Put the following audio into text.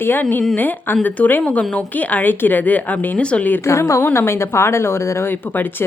நின்று அந்த துறைமுகம் நோக்கி அழைக்கிறது அப்படின்னு சொல்லியிருக்காங்க. திரும்பவும் நம்ம இந்த பாடலை ஒரு தடவை இப்போ படிச்சு.